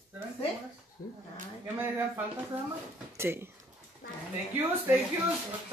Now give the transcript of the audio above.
¿Se ven? ¿Sí? Ya me decían falta, ¿se llama? Sí. Thank you, thank you.